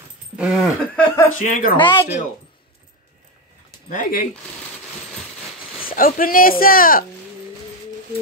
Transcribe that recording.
She ain't gonna hold still. Maggie. Let's open this up.